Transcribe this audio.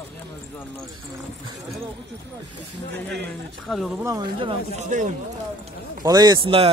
Çıkar yolu bulamayınca ben kuşçu değilim. Kolay gelsin dayı.